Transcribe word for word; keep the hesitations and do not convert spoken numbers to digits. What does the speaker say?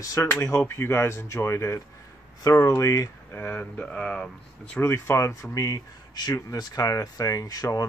I certainly hope you guys enjoyed it thoroughly, and um, it's really fun for me shooting this kind of thing, showing